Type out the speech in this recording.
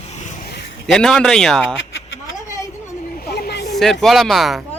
என்ன பண்ணுறீங்க? சரி போலாமா?